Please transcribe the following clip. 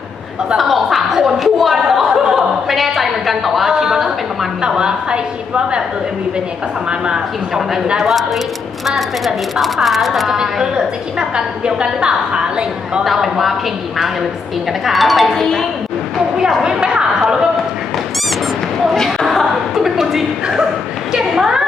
แบบ สมองสามคนทวนเนาะไม่แน่ใจเหมือนกันแต่ว่าคิดว่าน่าจะเป็นประมาณนี้ แต่ว่าใครคิดว่าแบบเออ MV เป็นไงก็สามารถมา พิมพ์กันมาได้เลย คอมเมนต์ได้ว่าเอ้ยมันอาจจะเป็นแบบนี้หรือเปล่าคะหรือจะเป็นเออหรือจะคิดแบบกันเดียวกันหรือเปล่าคะอะไรอย่างงี้ก็ แต่เอาเป็นว่าเพลงดีมากอย่าลืม stream กันนะคะ ไป จริงกูอยากวิ่งไปหาเขาแล้วก็โอ๊ย กูเป็นคนจริง เก่งมาก